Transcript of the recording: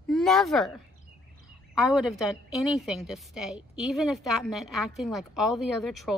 Never! I would have done anything to stay, even if that meant acting like all the other trolls.